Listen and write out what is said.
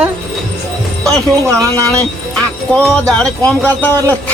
તો શું કરે નાણે, આખો દાડે કોમ કરતા હોય એટલે.